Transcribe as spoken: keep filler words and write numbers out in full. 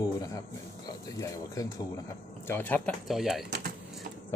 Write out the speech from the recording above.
นะครับเนี่ยก็จะใหญ่กว่าเครื่อง True นะครับ จอชัดนะจอใหญ่